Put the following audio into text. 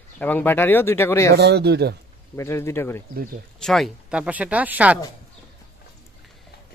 এবং ব্যাটারিও দুইটা করে আছে। ব্যাটারি দুইটা। ব্যাটারি দুইটা করে। দুইটা। 6, তারপর সেটা 7।